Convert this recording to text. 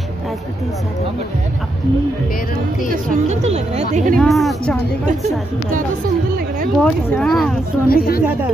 राजपूती शादी में अपनी सुंदर तो लग रहा है देखने में। हाँ, चांदी का शादी ज्यादा सुंदर लग रहा है बहुत, हाँ, सोने की ज्यादा।